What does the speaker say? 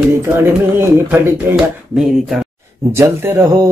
मेरे कान में फट गया मेरे कान। जलते रहो।